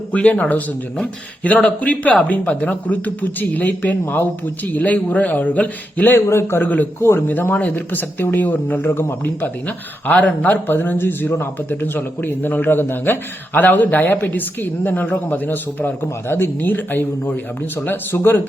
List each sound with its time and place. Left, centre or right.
0.1 s a man's voice: centre
1.6 s a man's voice: centre
6.1 s speech: left
6.6 s a man's voice: left